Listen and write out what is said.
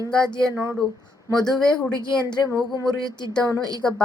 ಹೆಂಗಾದ್ಯಾ ನೋಡು. ಮದುವೆ ಹುಡುಗಿ ಅಂದ್ರೆ ಮೂಗು ಮುರಿಯುತ್ತಿದ್ದವನು ಈಗ.